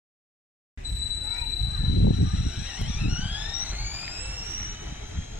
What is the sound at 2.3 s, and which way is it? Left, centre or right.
Vehicle, centre.